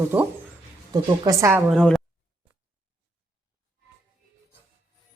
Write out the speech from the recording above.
तो कसा बनवला.